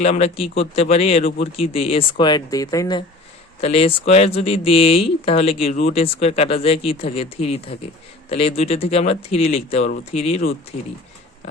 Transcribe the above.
আমরা কি করতে পারি? এর উপর কি দিই? স্কোয়ার দিই, তাই না? তাহলে স্কোয়ার যদি দেই, তাহলে কি রুট স্কোয়ার কাটা যায়, কি থাকে? থ্রি থাকে। তাহলে এই দুইটা থেকে আমরা থ্রি লিখতে পারবো, 3 √3।